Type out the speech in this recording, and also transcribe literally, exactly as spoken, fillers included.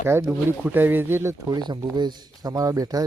ગાય ડુંગળી ખૂટાવી હતી એટલે થોડી શંભુભાઈ સમારવા બેઠા.